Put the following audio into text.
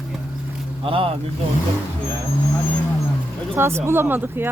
Ana ne güzel oyuncak şey ya. Tas bulamadık ya.